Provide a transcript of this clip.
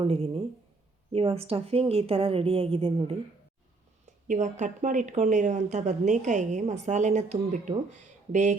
ಇವಾಗ ಸ್ಟಫಿಂಗ್ ಈ ಥರ ರೆಡಿಯಾಗಿದೆ ನೋಡಿ. ಇವಾಗ ಕಟ್ ಮಾಡಿ ಇಟ್ಕೊಂಡಿರುವಂಥ ಬದನೆಕಾಯಿಗೆ ಮಸಾಲೆನ ತುಂಬಿಟ್ಟು.